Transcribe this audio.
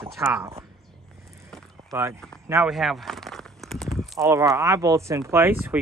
The top. But now we have all of our eyebolts in place. We